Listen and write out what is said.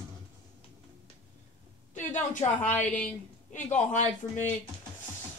Dude, don't try hiding. You ain't gonna hide from me.